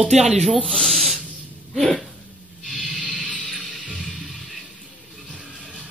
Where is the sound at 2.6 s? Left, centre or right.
Centre.